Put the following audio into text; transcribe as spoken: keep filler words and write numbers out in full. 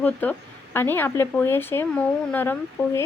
होतं आणि आपले पोहे असे मऊ नरम पोहे.